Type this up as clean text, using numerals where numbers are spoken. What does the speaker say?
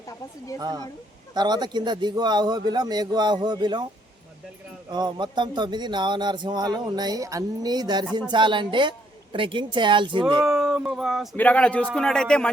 తర్వాత కింద దిగువ అహోబిలం, ఎగువ అహోబిలం, మొత్తం 9 నవనరసింహాలు ఉన్నాయి. అన్ని దర్శించాలంటే ట్రెక్కింగ్ చేయాల్సిందే. మీరు అక్కడ చూసుకున్నట్టయితే.